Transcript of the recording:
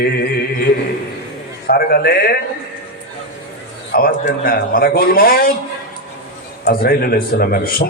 কার গালে? আওয়াজ দেন না। মালাকুল মউত আজরাইল আলাইহিস সালামের।